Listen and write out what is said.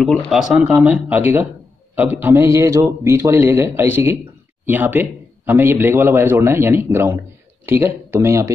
बिल्कुल आसान काम है आगे का। अब हमें ये जो बीच वाली लेग है आईसी की, यहाँ पे हमें ये ब्लैक वाला वायर जोड़ना है यानी ग्राउंड, ठीक है। तो मैं यहाँ पे।